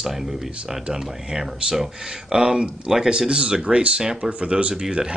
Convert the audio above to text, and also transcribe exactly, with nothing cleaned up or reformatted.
Movies uh, done by Hammer. So, um, like I said, this is a great sampler for those of you that